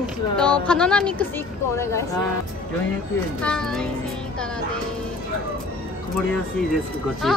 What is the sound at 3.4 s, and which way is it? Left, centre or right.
Speech, centre.